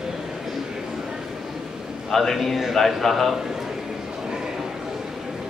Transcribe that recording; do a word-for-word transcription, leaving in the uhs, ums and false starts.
आदरणीय राय साहब।